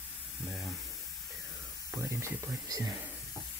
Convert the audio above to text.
Да. Паримся, паримся.